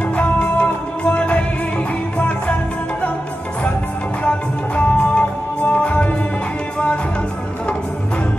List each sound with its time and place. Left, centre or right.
0.1 s music: left
4.2 s music: left